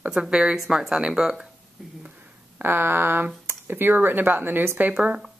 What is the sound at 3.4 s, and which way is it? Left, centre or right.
A woman's voice, right.